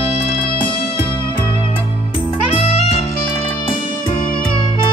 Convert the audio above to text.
(no speech)